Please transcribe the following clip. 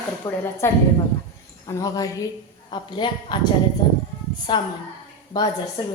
साखरपुड्याला चालली आहे बघा. आणि बघा, ही आपल्या आचार्याचा सामान, बाजार सगळं.